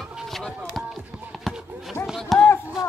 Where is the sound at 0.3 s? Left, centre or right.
Centre.